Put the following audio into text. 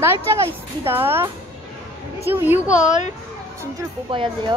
날짜가 있습니다. 지금 6월 진주를 뽑아야 돼요.